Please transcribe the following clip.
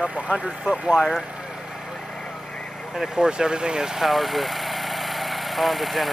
Up 100-foot wire. And of course everything is powered with Honda generator.